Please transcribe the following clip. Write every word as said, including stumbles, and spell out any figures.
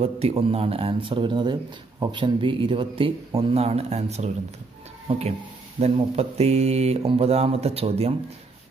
ഇരുപത്തി ഒന്നാണ് ആൻസർ വരുന്നത്. ഓപ്ഷൻ ബി ഇരുപത്തി ഒന്നാണ് ആൻസർ വരുന്നത്. ഓക്കെ, then മുപ്പത്തി ഒമ്പതാമത്തെ ചോദ്യം.